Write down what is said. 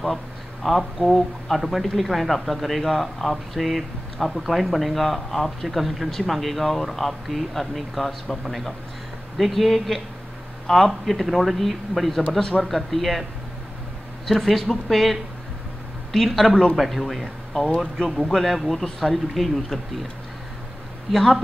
आपको automatically client राब्ता करेगा, आपसे आपका क्लाइंट बनेगा, आपसे कंसल्टेंसी मांगेगा और आपकी अर्निंग का सबब बनेगा। देखिए कि आप ये टेक्नोलॉजी बड़ी ज़बरदस्त वर्क करती है। सिर्फ फेसबुक पे 3 अरब लोग बैठे हुए हैं और जो गूगल है वो तो सारी दुनिया यूज़ करती है। यहाँ।